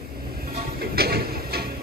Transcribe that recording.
(no speech)